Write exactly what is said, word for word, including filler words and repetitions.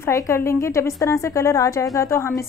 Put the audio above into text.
Fry कर लेंगे। जब इस तरह से कलर आ जाएगा तो हम इस।